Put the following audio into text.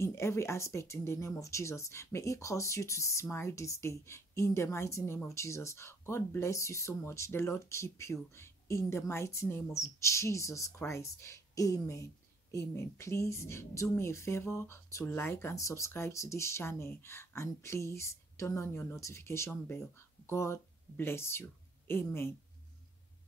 In every aspect in the name of Jesus. May it cause you to smile this day in the mighty name of Jesus. God bless you so much. The Lord keep you in the mighty name of Jesus Christ. Amen. Amen. Please do me a favor to like and subscribe to this channel, and please turn on your notification bell. God bless you. Amen.